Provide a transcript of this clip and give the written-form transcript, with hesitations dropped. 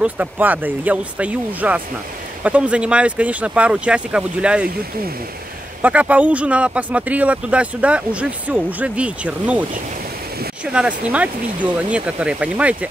Просто падаю, я устаю ужасно. Потом занимаюсь, конечно, пару часиков уделяю Ютубу. Пока поужинала, посмотрела туда-сюда, уже все, уже вечер, ночь. Еще надо снимать видео некоторые, понимаете?